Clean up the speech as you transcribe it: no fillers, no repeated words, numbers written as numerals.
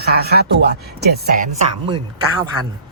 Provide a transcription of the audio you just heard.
คาค่าตัว 739,000